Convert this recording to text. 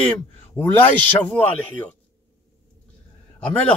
אולי שבוע לחיות. המלך